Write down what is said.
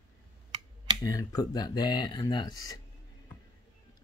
And put that there, and that's.